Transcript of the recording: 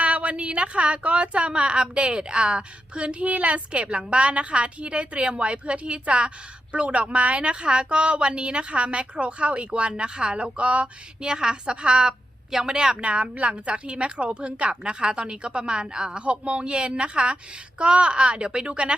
วันนี้นะคะก็จะมาอัปเดต พื้นที่ landscape หลังบ้านนะคะ ที่ได้เตรียมไว้เพื่อที่จะปลูกดอกไม้นะคะ ก็วันนี้นะคะแมคโครเข้าอีกวันนะคะ แล้วก็เนี่ยค่ะสภาพยังไม่ได้อาบน้ำหลังจากที่แมคโครเพิ่งกลับนะคะ ตอนนี้ก็ประมาณ6โมงเย็นนะคะ ก็เดี๋ยวไปดูกันนะ